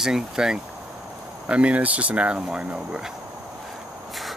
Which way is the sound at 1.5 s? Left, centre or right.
Right.